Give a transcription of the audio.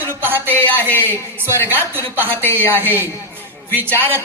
पाहते आहे, स्वर्गातून पाहते आहे. विचार.